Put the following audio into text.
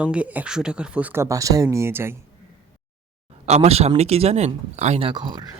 সঙ্গে 100 টাকার ফুচকা বাসায়ও নিয়ে যাই। আমার সামনে কি জানেন? আয়নাঘর।